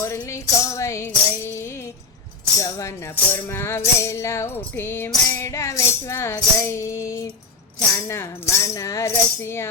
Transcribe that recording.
મોરલી ખોવાઈ ગઈ. સવારના પોરમાં વેલા ઉઠી મેળા વેચવા ગઈ. છાના માના રસિયા.